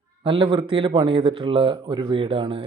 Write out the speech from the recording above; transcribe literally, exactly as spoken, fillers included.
നല്ല വൃത്തിയിൽ പണി ചെയ്തിട്ടുള്ള ഒരു വീടാണ്.